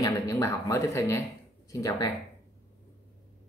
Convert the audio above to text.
Nhận được những bài học mới tiếp theo nhé. Xin chào các em.